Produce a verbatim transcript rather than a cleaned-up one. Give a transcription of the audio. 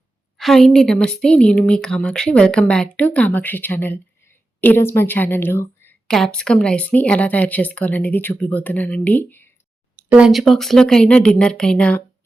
Hi అండి, నమస్తే. నేను మీ Kamakshi. Welcome back to Kamakshi channel. ఈరోజు మన ఛానల్లో క్యాప్సికమ్ రైస్ని ఎలా తయారు చేసుకోవాలనేది చూపిబోతున్నానండి. లంచ్ బాక్స్లోకైనా డిన్నర్కైనా.